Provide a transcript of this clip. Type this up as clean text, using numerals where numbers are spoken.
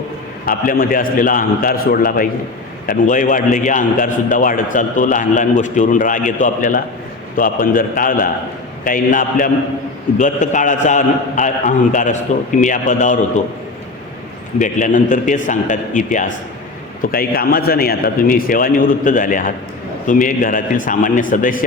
आपल्यामध्ये असलेला अहंकार सोडला पाहिजे, कारण वय वाढले की अहंकारसुद्धा वाढत चालतो. लहान लहान गोष्टीवरून राग येतो आपल्याला, तो आपण जर टाळला. काहींना आपल्या गतकाळाचा अहंकार असतो की मी या पदावर होतो, भेटल्यानंतर तेच सांगतात इतिहास, तो काही कामाचा नाही. आता तुम्ही सेवानिवृत्त झाले आहात, तुम्ही एक घरातील सामान्य सदस्य.